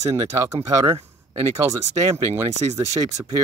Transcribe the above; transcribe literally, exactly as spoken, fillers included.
In the talcum powder, and he calls it stamping when he sees the shapes appear.